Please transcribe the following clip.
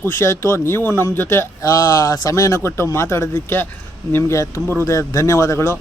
ಖುಷಿ ಆಯಿತು. ನೀವು ನಮ್ಮ ಜೊತೆ ಸಮಯನ ಕೊಟ್ಟು ಮಾತಾಡೋದಕ್ಕೆ ನಿಮಗೆ ತುಂಬ ಹೃದಯ ಧನ್ಯವಾದಗಳು.